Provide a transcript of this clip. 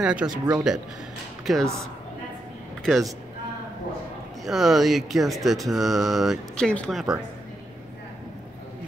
I just wrote it? Because, you guessed it, James Clapper.